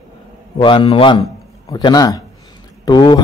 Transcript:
11, ಓಕೆನಾ? 2.